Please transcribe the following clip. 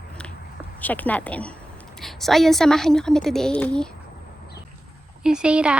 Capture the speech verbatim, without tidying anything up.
Check natin. So ayun, samahan nyo kami today. Zeta.